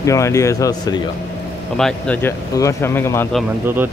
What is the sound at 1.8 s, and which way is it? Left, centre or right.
Speech, centre.